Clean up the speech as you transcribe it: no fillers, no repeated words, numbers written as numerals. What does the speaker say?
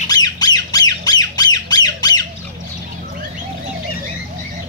(no speech)